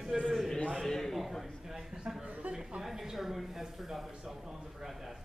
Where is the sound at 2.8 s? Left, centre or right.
Centre.